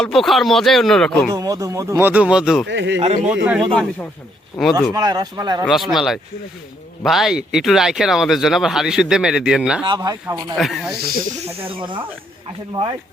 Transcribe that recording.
অল্প খাওয়ার মজাই অন্যরকম। মধু মধু মধু মধু। আরে মধু মধু। মধু। রসমালাই রসমালাই। রসমালাই। ভাই একটু রাখেন আমাদের জন্য, আবার হাড়ি শুদ্ধ মেরে দিয়েন না। না ভাই, খাবো না একটু ভাই, খাইতে পারবো না। আসেন ভাই।